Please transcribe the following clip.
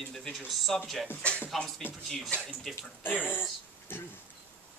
Individual subject comes to be produced in different periods.